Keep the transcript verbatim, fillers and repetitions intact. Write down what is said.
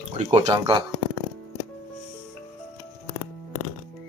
お利口ちゃんか。